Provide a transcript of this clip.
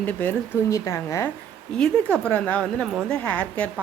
ரெண்டு பேரும் தூங்கிட்டாங்க. இதுக்கப்புறம் தான் வந்து நம்ம வந்து ஹேர் கேர்.